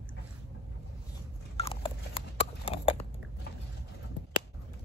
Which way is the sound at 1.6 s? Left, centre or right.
Centre.